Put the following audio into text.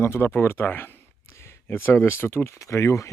Вона туди повертає. І це десь тут, в краю.